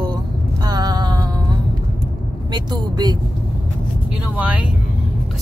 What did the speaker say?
May tubig. You know why?